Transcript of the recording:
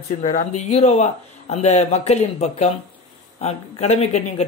நடிச்சிருந்தார். அந்த ஹீரோவா அந்த மக்களின் பக்கம், கடமை கண்ணியம்.